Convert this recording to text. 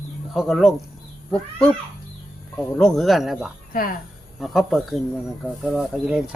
เขาก็ลงปุ๊บปุ๊บเขาก็ลงคือกันแล้วบ่ ค่ะ เขาเปิดขึ้นมันก็ว่าเขาจะเล่น